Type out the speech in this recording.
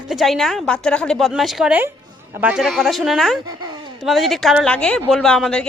চাই না, বাচ্চারা খালি বদমাশ করে, বাচ্চারা কথা শুনে না। তোমাদের যদি কারো লাগে বলবা আমাদেরকে।